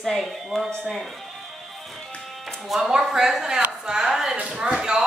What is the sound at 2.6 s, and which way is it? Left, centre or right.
Speech, centre.